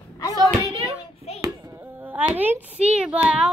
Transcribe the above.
So did you? I didn't see it, but I.